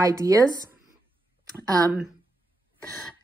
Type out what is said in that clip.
Ideas.